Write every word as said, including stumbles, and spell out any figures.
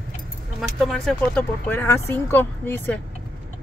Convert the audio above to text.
Nomás tomarse foto por fuera. A cinco, dice.